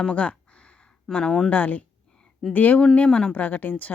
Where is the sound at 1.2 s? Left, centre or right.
Centre.